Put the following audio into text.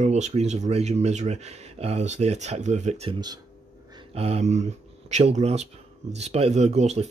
Screams of rage and misery as they attack their victims. Chillgrasp. Despite their ghostly